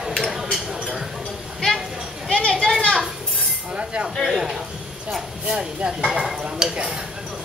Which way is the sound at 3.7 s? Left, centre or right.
Right.